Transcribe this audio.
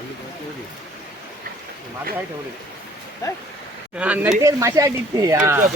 माझं आहे ठेवले. नक्कीच माशा तिथे.